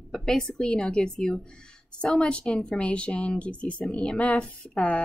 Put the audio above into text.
But basically, you know, gives you so much information, gives you some EMF,